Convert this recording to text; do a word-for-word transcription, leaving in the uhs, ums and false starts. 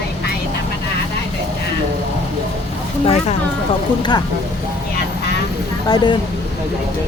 ไข่ธรรมดาได้เลยจ้า ไปค่ะ ขอบคุณค่ะ กี่อันคะ ไปเดิน